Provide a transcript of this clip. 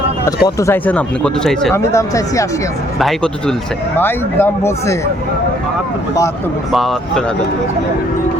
আচ্ছা, কত চাইছেন আপনি? কত চাইছেন? আমি দাম চাইছি 80,000। ভাই কত তুলছে? ভাই দাম বলছে 72। 72,000।